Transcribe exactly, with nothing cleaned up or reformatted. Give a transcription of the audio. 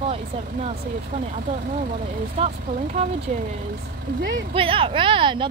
forty-seven, no, C H twenty, I don't know what it is. That's pulling carriages. Is it? Wait, that ran.